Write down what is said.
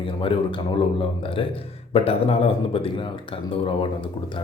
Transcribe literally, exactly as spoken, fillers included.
மாதிரி ஒரு கனவுல உள்ளே வந்தார். பட் அதனால் வந்து பார்த்திங்கன்னா அவருக்கு அந்த ஒரு அவார்டு வந்து கொடுத்தாங்க.